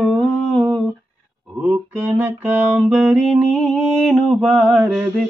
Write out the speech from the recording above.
ಓ ಕನಕಾಂಬರಿ ನೀನು ಬಾರದೆ.